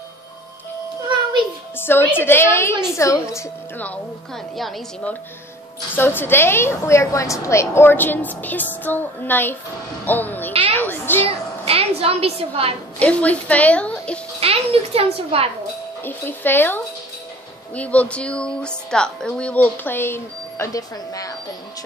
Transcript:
Well, so today, no, kind of, yeah, on easy mode. So today we are going to play Origins Pistol Knife Only Challenge. And Zombie Survival. If we fail, and Nuketown Survival. If we fail, we will do stuff. We will play a different map and.